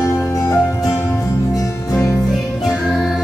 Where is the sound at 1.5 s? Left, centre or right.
Left.